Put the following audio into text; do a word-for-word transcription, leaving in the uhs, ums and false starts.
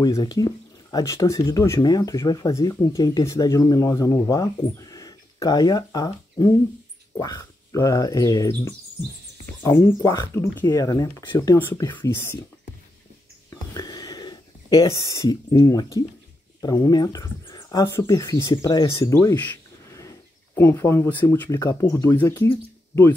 Aqui, a distância de dois metros vai fazer com que a intensidade luminosa no vácuo caia a um quarto, a, é, a um quarto do que era, né? Porque se eu tenho a superfície S um aqui, para um metro, a superfície para S dois, conforme você multiplicar por dois aqui, dois.